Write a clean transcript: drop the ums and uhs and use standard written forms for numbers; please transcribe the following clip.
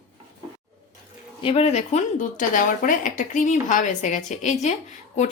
এবারে দেখুন দুধটা দেওয়ার পরে একটা ক্রিমি ভাব এসে গেছে। এই যে।